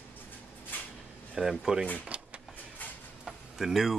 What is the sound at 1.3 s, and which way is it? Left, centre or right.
Speech, centre.